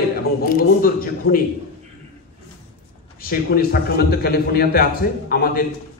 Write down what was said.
এবং বঙ্গবন্ধুর যে খুনি, সেই খুনি সাক্রামেন্টো ক্যালিফোর্নিয়াতে আছে। আমাদের।